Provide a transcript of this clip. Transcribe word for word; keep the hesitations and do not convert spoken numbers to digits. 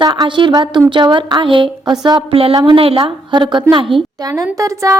आशीर्वाद तुमच्यावर आहे असं आपल्याला म्हणायला हरकत नाही. त्यानंतरचा.